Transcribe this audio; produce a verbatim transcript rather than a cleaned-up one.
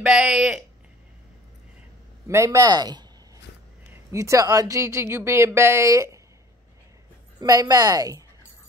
Bad? May May. You tell Aunt Gigi you being bad? May May.